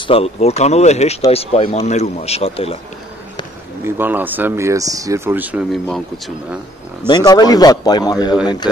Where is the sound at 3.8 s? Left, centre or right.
Centre.